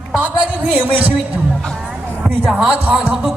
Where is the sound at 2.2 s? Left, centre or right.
Centre.